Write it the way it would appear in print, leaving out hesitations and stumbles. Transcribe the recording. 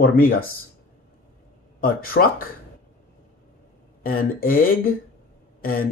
Hormigas. A truck, an egg, an